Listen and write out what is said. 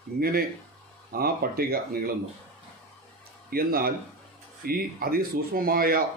ഇങ്ങനെ ആ പട്ടിക നീളുന്നു. എന്നാൽ ഈ അതിസൂക്ഷ്മമായ